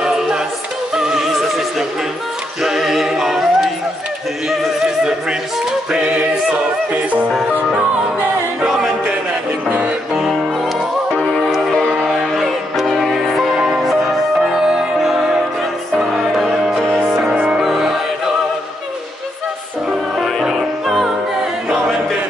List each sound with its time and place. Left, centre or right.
0.0 s music: centre
4.5 s music: centre
5.9 s a capella: right
8.6 s music: centre
9.7 s music: right
11.3 s music: centre
20.4 s music: centre